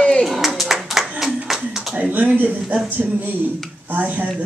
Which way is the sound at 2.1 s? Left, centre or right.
Right.